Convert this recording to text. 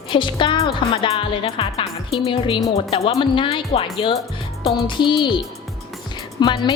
H9 ธรรมดาเลยนะคะ ต่างกันที่มีรีโมทแต่ว่ามันง่ายกว่าเยอะตรงที่ มันไม่